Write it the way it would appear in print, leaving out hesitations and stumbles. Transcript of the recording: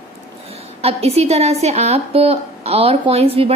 अब इसी तरह से आप और कॉइन्स भी।